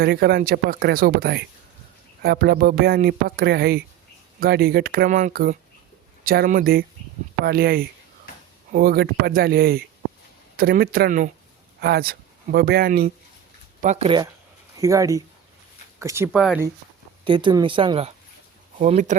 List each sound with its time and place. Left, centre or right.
0.0 s speech: right
13.8 s speech: right; by 16.6 s centre
17.2 s speech: centre